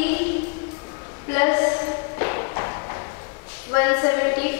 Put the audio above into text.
Plus 170.